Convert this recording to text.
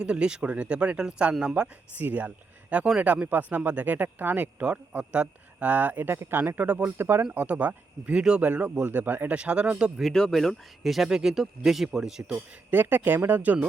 কিন্তু লিস্ট করে নিতে পারেন। এটা হলো 4 নাম্বার সিরিয়াল। এখন এটা আমি 5 নাম্বার দেখাই, এটা কানেক্টর, অর্থাৎ এটাকে কানেক্টরও বলতে পারেন অথবা ভিডিও বেলুনও বলতে পারেন। এটা সাধারণত ভিডিও বেলুন হিসাবে কিন্তু বেশি পরিচিত। তো একটা ক্যামেরার জন্য।